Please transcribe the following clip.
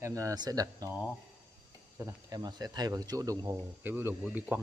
Em sẽ đặt nó, em sẽ thay vào cái chỗ đồng hồ, cái đồng hồ bi quăng.